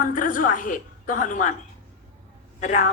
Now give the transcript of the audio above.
मंत्र जो आहे तो हनुमान. राम.